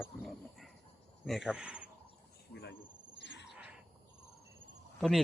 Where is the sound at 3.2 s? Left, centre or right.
Left.